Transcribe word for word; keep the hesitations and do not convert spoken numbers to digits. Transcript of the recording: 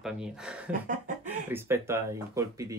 Mia rispetto ai colpi di